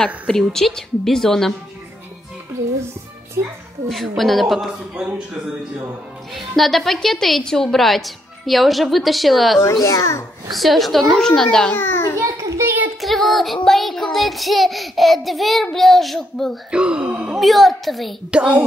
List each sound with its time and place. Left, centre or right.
0.0 s speech: centre
4.2 s speech: centre
6.3 s speech: centre
9.8 s a child's voice: left
10.5 s speech: centre
11.7 s a child's voice: left
12.2 s a sound: right
13.0 s speech: centre
16.7 s speech: centre
17.4 s speech: centre
18.3 s a child's voice: centre